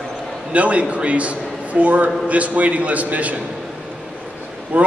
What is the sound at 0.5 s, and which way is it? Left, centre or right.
A man's voice, right.